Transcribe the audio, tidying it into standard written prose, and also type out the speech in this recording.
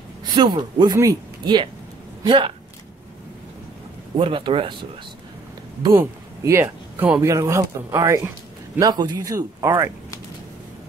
Silver, with me. Yeah. Yeah. What about the rest of us? Boom. Yeah. Come on, we gotta go help them. Alright. Knuckles, you too. Alright.